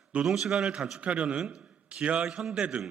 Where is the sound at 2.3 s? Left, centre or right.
Centre.